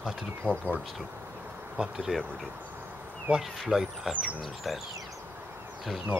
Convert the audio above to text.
What do the poor birds do? What do they ever do? What flight pattern is that? There's no